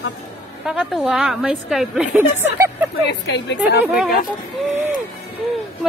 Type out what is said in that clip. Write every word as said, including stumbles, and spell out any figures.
Kakatuwa, may Skyflakes. May Skyflakes sa Africa.